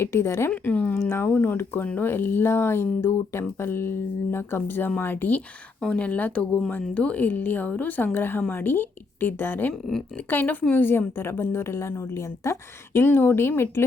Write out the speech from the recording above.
ಇಟ್ಟಿದ್ದಾರೆ. ನಾವು ನೋಡಿಕೊಂಡು ಎಲ್ಲ ಹಿಂದೂ ಟೆಂಪಲ್ನ ಕಬ್ಜಾ ಮಾಡಿ ಅವನ್ನೆಲ್ಲ ತಗೊಂಬಂದು ಇಲ್ಲಿ ಅವರು ಸಂಗ್ರಹ ಮಾಡಿ ಇಟ್ಟಿದ್ದಾರೆ. Kind of museum ಥರ, ಬಂದವರೆಲ್ಲ ನೋಡಲಿ ಅಂತ. ಇಲ್ಲಿ ನೋಡಿ ಮೆಟ್ಲು.